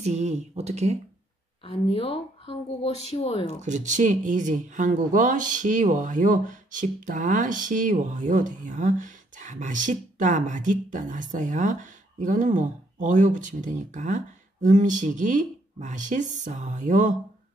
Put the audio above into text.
어떻게? 아니요, 한국어 쉬워요. 그렇지. Easy. 한국어 쉬워요. 쉽다, 쉬워요 돼요. 자, 맛있다, 맛있다 나왔어요. 이거는 뭐 어요 붙이면 되니까. 음식이 맛있어요.